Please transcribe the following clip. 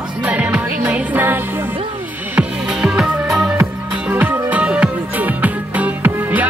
Переможний знак. Я.